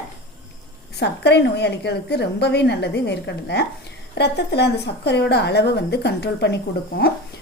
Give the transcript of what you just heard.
சர்க்கரை நோயாளிகளுக்கு ரொம்பவே நல்லது வேர்க்கடலை. ரத்தத்தில் அந்த சர்க்கரையோட அளவை வந்து கண்ட்ரோல் பண்ணி கொடுக்கும்.